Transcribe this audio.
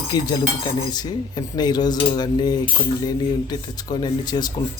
జలుబుకి అనేసి వెంటనే ఈరోజు అన్నీ కొన్ని లేని ఉంటే తెచ్చుకొని అన్నీ చేసుకుంటున్నాం.